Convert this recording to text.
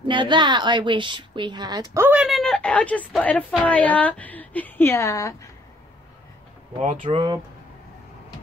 Now that I wish we had. Oh, and then I just spotted a fire. Yeah. Wardrobe.